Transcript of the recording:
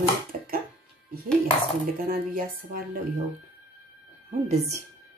ስለምንጠቀም ይሄ ያስፈልገናል ብዬ አስባለሁ። ይኸው አሁን እንደዚህ።